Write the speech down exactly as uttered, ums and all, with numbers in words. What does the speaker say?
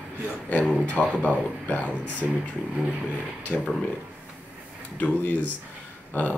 Yeah. And when we talk about balance, symmetry, movement, temperament, Dooley is. Um,